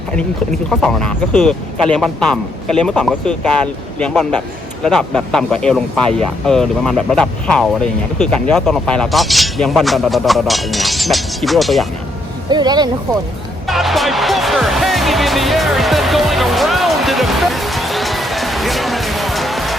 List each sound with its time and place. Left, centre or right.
0.7 s speech: centre
12.5 s speech: centre
13.7 s music: centre